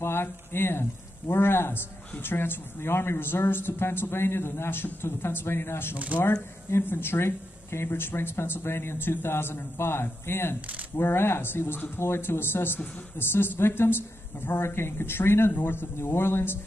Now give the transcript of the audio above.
And whereas he transferred from the Army Reserves to Pennsylvania to the Pennsylvania National Guard Infantry, Cambridge Springs, Pennsylvania in 2005. And whereas he was deployed to assist victims of Hurricane Katrina north of New Orleans.